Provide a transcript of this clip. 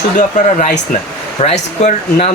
শুধু আপনারা রাইস না, রাইস কুকার নাম।